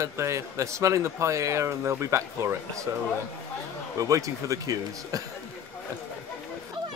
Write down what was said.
They're smelling the paella and they'll be back for it. So we're waiting for the queues.